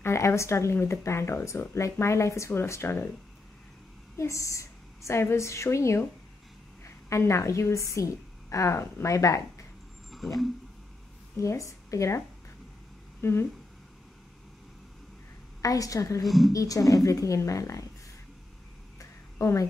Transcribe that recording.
And I was struggling with the pant also. Like, my life is full of struggle. Yes. So I was showing you, and now you will see my bag. Yeah. Yes, pick it up. I struggle with each and everything in my life. Oh my.